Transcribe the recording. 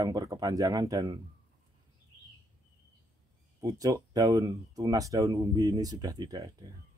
Berkepanjangan dan pucuk daun, tunas daun umbi ini sudah tidak ada.